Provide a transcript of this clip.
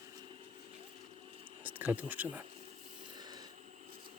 Ось така товщина.